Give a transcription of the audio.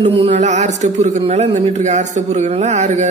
2 3 4 6 step இருக்கிறனால இந்த மீட்டருக்கு 6 ஸ்டெப் இருக்கிறனால 6.